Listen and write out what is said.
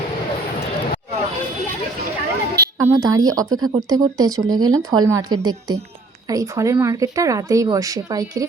আমরা দাঁড়িয়ে অপেক্ষা করতে করতে চলে গেলাম ফল মার্কেট দেখতে। আর এই ফলের মার্কেটটা রাতেই বসে, পাইকারি।